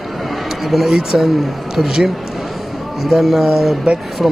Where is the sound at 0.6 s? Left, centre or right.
Centre.